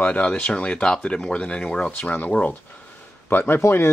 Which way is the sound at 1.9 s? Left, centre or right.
Left.